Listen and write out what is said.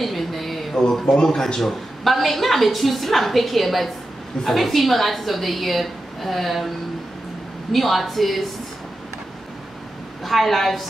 Management na yɛ. Oh, but ɔmo nka nkyerɛ wo. But me na me choose, me na me pick here, but I mean female artist of the year, new artist, high life.